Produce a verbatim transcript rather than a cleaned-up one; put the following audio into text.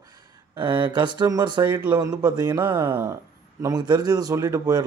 Customer சைடில் வந்து பார்த்திங்கன்னா நமக்கு தெரிஞ்சதை சொல்லிட்டு போயிடலாம்.